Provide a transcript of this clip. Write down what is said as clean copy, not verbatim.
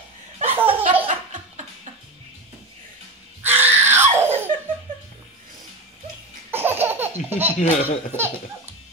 (no speech)